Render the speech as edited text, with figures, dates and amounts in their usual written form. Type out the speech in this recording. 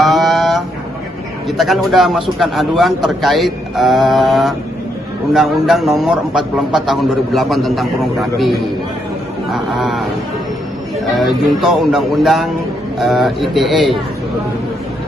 Kita kan udah masukkan aduan terkait Undang-Undang Nomor 44 Tahun 2008 tentang pornografi. Junto Undang-Undang ITE.